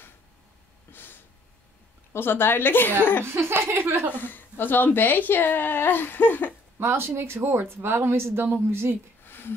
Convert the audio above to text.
Was dat duidelijk? Ja, wel. Was wel een beetje... Maar als je niks hoort, waarom is het dan nog muziek?